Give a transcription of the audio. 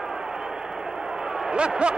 Left hook.